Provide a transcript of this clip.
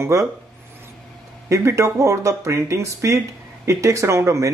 If we talk about the printing speed, it takes around a minute.